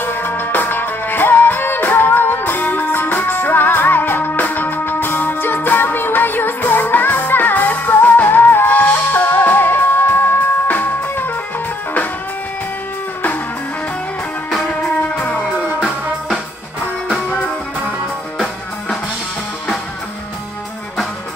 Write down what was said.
Ain't no need to try. Just tell me where you stand last night, boy.